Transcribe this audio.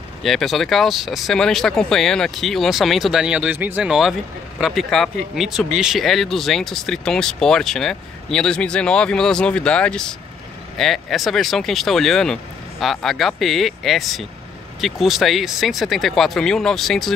E aí, pessoal de Caos, essa semana a gente está acompanhando aqui o lançamento da linha 2019 para picape Mitsubishi L200 Triton Sport, né? Linha 2019, uma das novidades é essa versão que a gente está olhando, a HPE S, que custa aí 174.900.